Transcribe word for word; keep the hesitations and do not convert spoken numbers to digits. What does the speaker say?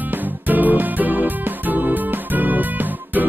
(no speech)